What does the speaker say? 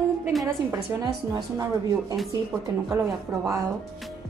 Primeras impresiones, no es una review en sí porque nunca lo había probado.